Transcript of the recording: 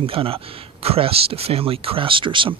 Kind of crest, a family crest or something.